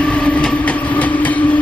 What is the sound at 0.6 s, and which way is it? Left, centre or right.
Train, left.